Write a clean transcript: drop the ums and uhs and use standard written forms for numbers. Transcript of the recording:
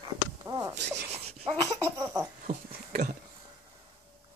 Oh my God.